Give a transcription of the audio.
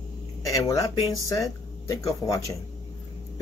And with that being said, thank you all for watching.